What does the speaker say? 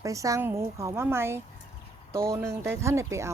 ไปสั่งหมูเขามาใหม่ โตหนึ่งแต่ทันได้ไปเอา